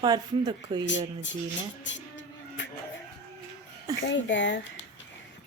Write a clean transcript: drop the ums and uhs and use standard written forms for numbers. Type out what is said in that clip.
Parfüm de koyuyor Medine. Koydum.